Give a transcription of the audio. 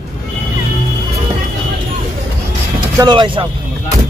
चलो भाई साहब।